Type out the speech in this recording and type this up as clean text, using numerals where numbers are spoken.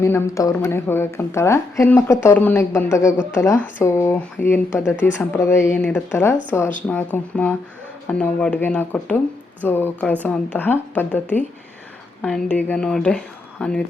ನಮ್ಮ ತವ್ರ ಮನೆಗೆ ಹೋಗಕ್ಕಂತಾಳ. ಹೆಣ್ಮಕ್ಳು ತವ್ರ ಮನೆಗೆ ಬಂದಾಗ ಗೊತ್ತಲ್ಲ, ಸೊ ಏನು ಪದ್ಧತಿ ಸಂಪ್ರದಾಯ ಏನಿರುತ್ತಲ್ಲ, ಸೊ ಅರ್ಶಿನ ಕುಂಕುಮ ಅನ್ನೋ ಒಡವೆನ ಕೊಟ್ಟು ಸೊ ಕಳಿಸೋವಂತಹ ಪದ್ಧತಿ. ಆ್ಯಂಡ್ ಈಗ ನೋಡ್ರಿ, ಅನ್ವಿತ್.